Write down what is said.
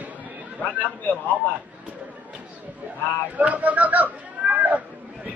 Right down the middle all night. Go, go, go, go.